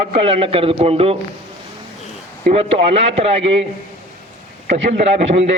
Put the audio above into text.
ಮಕ್ಕಳನ್ನು ಕರೆದುಕೊಂಡು ಇವತ್ತು ಅನಾಥರಾಗಿ ತಹಸೀಲ್ದಾರ್ ಆಫೀಸ್ ಮುಂದೆ.